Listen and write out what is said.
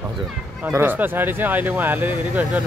हजुर। अनि त्यस पछाडि चाहिँ अहिले उहाँहरूले रिक्वेस्ट गर्नु।